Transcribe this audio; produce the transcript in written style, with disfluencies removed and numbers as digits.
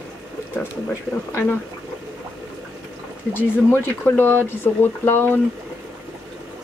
Da ist zum Beispiel noch einer. Diese Multicolor, diese rot-blauen.